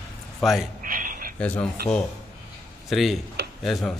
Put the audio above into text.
5, yes ma'am, 4, 3, yes ma'am.